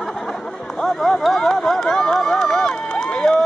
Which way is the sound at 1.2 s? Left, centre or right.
Centre.